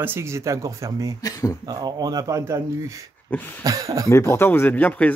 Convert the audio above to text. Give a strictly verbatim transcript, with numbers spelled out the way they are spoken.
Pensé qu'ils étaient encore fermés. On n'a pas entendu. Mais pourtant, vous êtes bien présent.